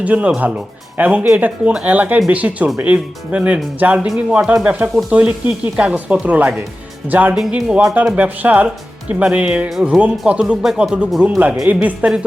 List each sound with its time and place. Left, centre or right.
0.0 s speech: centre
10.6 s speech: centre
11.2 s speech: centre